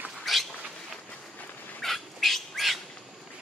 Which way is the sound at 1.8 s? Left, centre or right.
Centre.